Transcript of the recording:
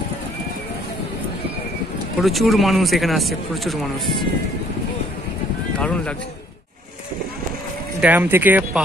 প্রচুর মানুষ এখানে আসছে, প্রচুর মানুষ, দারুণ লাগছে। ড্যাম থেকে।